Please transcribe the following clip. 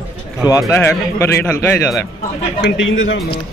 स्वाद है पर रेट हल्का है ज़्यादा है। कंटीन के हिसाब।